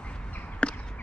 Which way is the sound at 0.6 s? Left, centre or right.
Left.